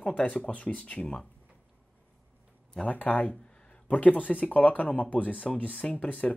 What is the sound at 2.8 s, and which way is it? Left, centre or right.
Speech, left.